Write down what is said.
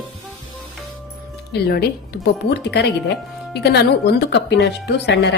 ಇಲ್ಲಿ ನೋಡಿ, ತುಪ್ಪ ಪೂರ್ತಿ ಕರಗಿದೆ. ಈಗ ನಾನು 1 ಕಪ್ಪಿನಷ್ಟು ಸಣ್ಣ.